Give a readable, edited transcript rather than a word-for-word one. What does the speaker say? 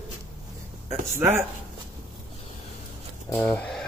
That's that.